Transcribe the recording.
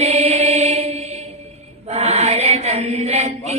പാരതന്ത്രത്തിൽ.